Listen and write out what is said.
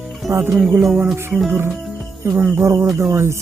বাথরুমগুলো অনেক সুন্দর এবং বড় বড় দেওয়া হয়েছে।